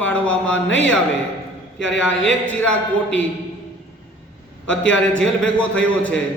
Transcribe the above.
પાડવામાં નહીં આવે. ત્યારે આ એક ચિરાગ કોટી અત્યારે જેલ ભેગો થયો છે.